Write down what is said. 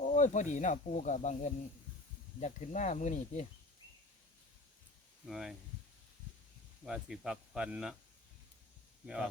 อ้ยพอดีเนาะปู่ก็บังเอิญอยากขึ้นมามื้อนี้ติ ไม่ ว่าสิพักผ่อนเนาะ ไม่ออก